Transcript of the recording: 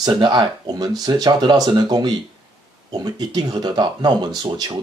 神的爱，我们想要得到神的公义，我们一定会得到。那我们所求。